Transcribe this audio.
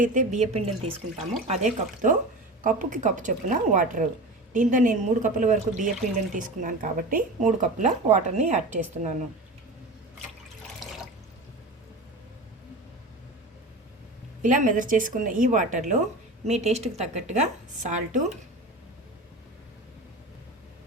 అయితే బియ్య పిండిని తీసుకుంటామో అదే కప్పుతో కప్పుకి కప్పు చొప్పున వాటర్. దీంతో నేను 3 కప్పుల వరకు బియ్య పిండిని తీసుకున్నాను కాబట్టి 3 కప్పుల వాటర్ని యాడ్ చేస్తున్నాను. ఇలా మెజర్ చేసుకున్న ఈ వాటర్లో మీ టేస్ట్కి తగ్గట్టుగా సాల్టు,